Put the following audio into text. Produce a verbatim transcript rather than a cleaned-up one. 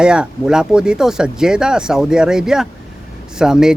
Kaya mula po dito sa Jeddah, Saudi Arabia, sa